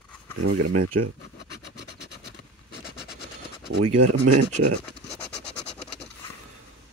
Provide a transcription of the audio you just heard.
Now we gotta match up. We gotta match up.